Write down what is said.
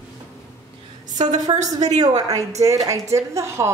So the first video I did the haul.